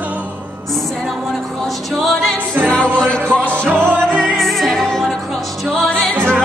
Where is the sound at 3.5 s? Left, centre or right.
Right.